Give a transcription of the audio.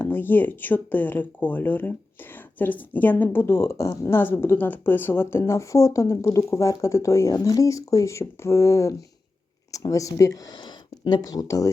Є чотири кольори. Зараз я не буду, назви буду надписувати на фото, не буду коверкати тої англійської, щоб ви собі не плутали.